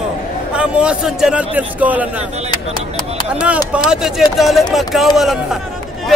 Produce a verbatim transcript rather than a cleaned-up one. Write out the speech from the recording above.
ఆ మోసం జనాలు తెలుసుకోవాలన్నా. అన్నా పాత జీతాలే మాకు కావాలన్నా.